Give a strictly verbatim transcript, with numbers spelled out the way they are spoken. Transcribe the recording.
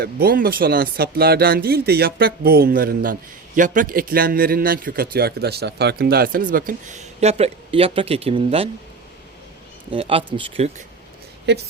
Bomboş olan saplardan değil de yaprak boğumlarından, yaprak eklemlerinden kök atıyor arkadaşlar. Farkındaysanız bakın yaprak, yaprak ekiminden atmış kök. Hepsi.